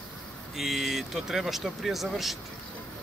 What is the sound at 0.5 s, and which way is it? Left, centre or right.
Speech, centre.